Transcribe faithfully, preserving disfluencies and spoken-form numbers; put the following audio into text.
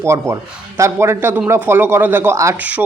পরপর। তারপরেরটা তোমরা ফলো করো, দেখো আটশো।